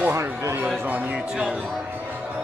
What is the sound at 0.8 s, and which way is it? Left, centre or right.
Speech, right.